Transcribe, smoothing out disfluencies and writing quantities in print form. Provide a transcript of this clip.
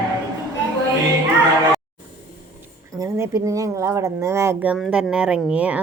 അങ്ങനെ പിന്നെ ഞങ്ങൾ അവിടെ നിന്ന് വേഗം തന്നെ ഇറങ്ങി.